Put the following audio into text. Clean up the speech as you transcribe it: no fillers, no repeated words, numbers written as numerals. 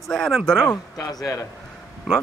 Zero, não tá não? Tá zero.